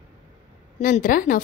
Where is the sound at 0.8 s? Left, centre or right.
Left.